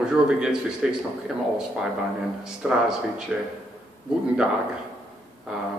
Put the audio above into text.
Bonjour, wie geht's, wie steht's? Noch immer alles fein bei mir. Zdravstvuyte, guten Tag.